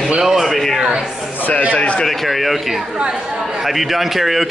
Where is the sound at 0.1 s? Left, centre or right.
Centre.